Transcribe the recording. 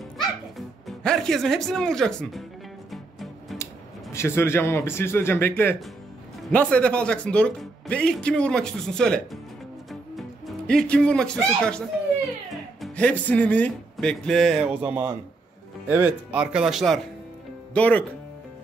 Herkes. Herkes mi? Hepsini mi vuracaksın? Bir şey söyleyeceğim ama bir şey söyleyeceğim, bekle. Nasıl hedef alacaksın Doruk? Ve ilk kimi vurmak istiyorsun söyle. İlk kimi vurmak istiyorsun karşıdan? Hepsini mi? Bekle o zaman. Evet arkadaşlar. Doruk.